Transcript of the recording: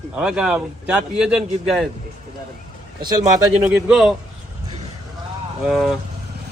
હવે ચા પીએ છે ને ગીત ગાય. અસલ માતાજીનું ગીત ગો.